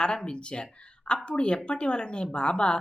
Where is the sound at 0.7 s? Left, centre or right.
Left.